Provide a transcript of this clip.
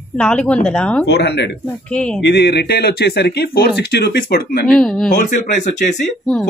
400. 400. ఇది రిటైల్ వచ్చేసరికి 460 రూపీస్ పడుతుందండి. హోల్సేల్ ప్రైస్ వచ్చేసి.